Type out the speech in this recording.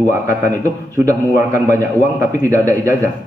Dua angkatan itu sudah mengeluarkan banyak uang tapi tidak ada ijazah.